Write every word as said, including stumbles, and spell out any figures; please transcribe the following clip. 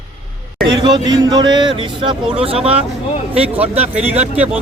দীর্ঘদিন ধরে রিষড়া পৌরসভা এই খড়দা ফেরিঘাটকে বন্ধ।